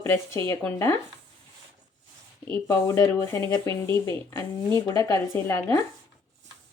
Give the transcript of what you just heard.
Press చేయకుండా ఈ powder, శనగపిండి అన్నీ కూడా కలిసేలాగా.